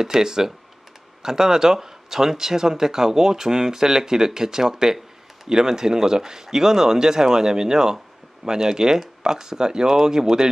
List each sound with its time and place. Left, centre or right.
0.0 s speech: centre